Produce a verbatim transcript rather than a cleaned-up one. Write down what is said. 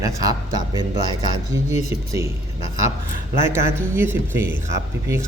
นะครับจะเป็นรายการที่ ยี่สิบสี่ นะครับ รายการที่ ยี่สิบสี่ ครับพี่ๆ